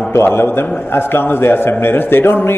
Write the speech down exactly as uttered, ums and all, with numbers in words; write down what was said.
To allow them as long as they are seminarians. They don't need.